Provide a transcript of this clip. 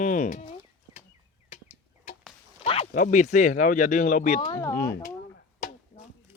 เราบิดสิ เราอย่าดึงเราบิด อ๋อเหรอ อืม ต้องปิดเหรอ?